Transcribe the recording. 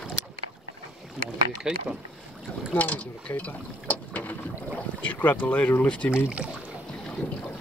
Might be a keeper. No, he's not a keeper. Just grab the leader and lift him in.